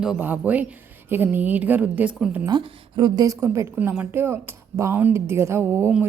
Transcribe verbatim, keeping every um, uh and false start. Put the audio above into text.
బాబోయ్. ఇక నీట్గా రుద్దేసుకుంటున్నా. రుద్దేసుకొని పెట్టుకున్నామంటే బాగుండిద్ది కదా. ఓ.